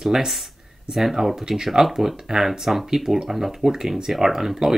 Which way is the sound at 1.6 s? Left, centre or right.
Centre.